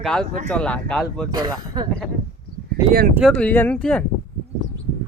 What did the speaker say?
ગાલ પચોલા, ગાલ પચોલા. લિયન થયો તો લિયન થયો ને.